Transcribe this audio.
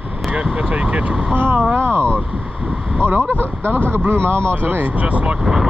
There you go, that's how you catch them. Far out. Oh no, that looks like a blue maomao to me. Just like a blue.